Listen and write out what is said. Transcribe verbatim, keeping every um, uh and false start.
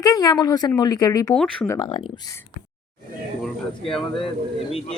নিয়ামুল হোসেন মল্লিকের রিপোর্ট, সুন্দর বাংলা নিউজ। আজকে আমাদের।